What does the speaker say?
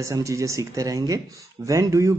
हम चीज़ें सीखते रहेंगे। When do you